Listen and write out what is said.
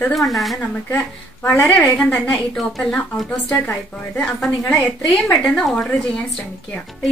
അതുകൊണ്ടാണ് നമുക്ക് വളരെ വേഗം തന്നെ ഈ ടോപ്പെല്ലാം out of stock ആയി പോയത്. അപ്പൊ നിങ്ങൾ എത്രയും പെട്ടെന്ന് ഓർഡർ ചെയ്യാൻ ശ്രമിക്കുക.